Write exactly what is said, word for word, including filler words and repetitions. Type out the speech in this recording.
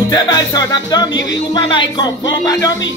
Te bay sa, tap dormi, oui, ou pa bay kòb, bon pa dormi.